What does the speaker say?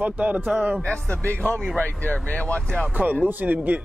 Fucked all the time. That's the big homie right there, man. Watch out, man. Call Lucy to get.